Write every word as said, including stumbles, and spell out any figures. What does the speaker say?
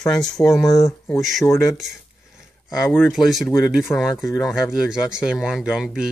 Transformer was shorted. Uh, we replaced it with a different one because we don't have the exact same one. Don't be